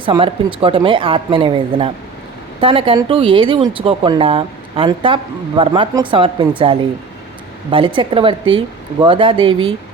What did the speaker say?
సమర్పించుకోవటమే ఆత్మనివేదన. తనకంటూ ఏది ఉంచుకోకుండా అంతా పరమాత్మకు సమర్పించాలి. బలిచక్రవర్తి, గోదాదేవి.